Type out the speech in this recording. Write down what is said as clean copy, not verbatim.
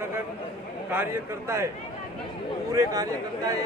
कार्यकर्ता है, पूरे कार्यकर्ता।